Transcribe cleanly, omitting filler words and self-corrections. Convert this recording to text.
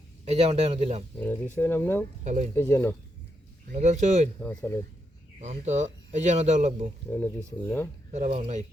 এই যে আমারটা এনে দিলাম। এনে দিছেন আপনিও? চালুন। এই যেন। এনে দিলছুন? হ্যাঁ, চালুন। এখন তো এই যে এনে দেওয়া লাগবো। এনে দিছেন না? সারা বাউ নাই।